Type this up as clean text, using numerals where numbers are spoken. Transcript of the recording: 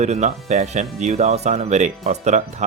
വരുന്ന ഫാഷൻ ജീവിതാവസാനം വരെ.